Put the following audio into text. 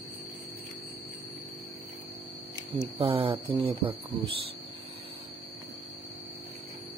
4, ini ya bagus.